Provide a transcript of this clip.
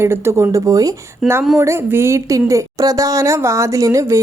എടുത്തു കൊണ്ടുപോയി നമ്മുടെ വീട്ടിന്റെ പ്രധാന വാതിലിന്.